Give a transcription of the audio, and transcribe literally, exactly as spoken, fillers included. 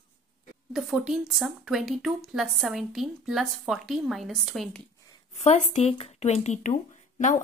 The fourteenth sum, twenty-two plus seventeen plus forty minus twenty. First take twenty-two. Now